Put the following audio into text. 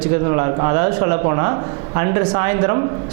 வச்சுக்கிறது நல்லாயிருக்கும். அதாவது சொல்லப்போனால் அன்று சாயந்தரம்.